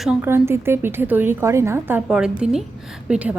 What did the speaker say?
সংক্রান্তিতে পিঠে তৈরি করে না, তার পরের দিনই পিঠে।